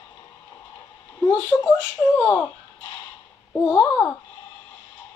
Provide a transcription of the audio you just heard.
Nasıl koşuyor? Oha!